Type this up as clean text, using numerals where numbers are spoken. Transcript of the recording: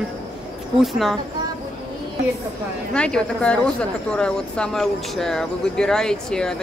Вкусно. Знаете, вот такая роза, которая вот самая лучшая. Вы выбираете.